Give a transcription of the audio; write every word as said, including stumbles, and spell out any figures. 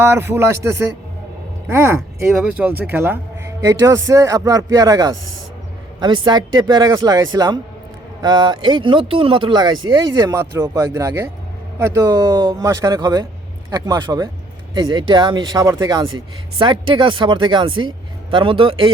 আর ফুল আসতেছে। হ্যাঁ, এইভাবে চলছে খেলা। এইটা হচ্ছে আপনার পেয়ারা গাছ। আমি চারটে পেয়ারা গাছ লাগাইছিলাম, এই নতুন মাত্র লাগাইছি, এই যে মাত্র কয়েকদিন আগে, হয়তো মাসখানেক হবে, এক মাস হবে। এই যে এটা আমি সাভার থেকে আনছি, চারটে গাছ সাভার থেকে আনছি। তার মধ্যে এই।